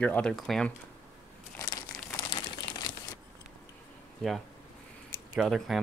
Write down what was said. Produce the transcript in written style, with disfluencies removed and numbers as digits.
Your other clamp. Yeah. Your other clamp.